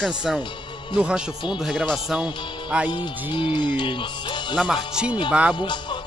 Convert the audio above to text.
Canção no Rancho Fundo, regravação aí de Lamartine Babo.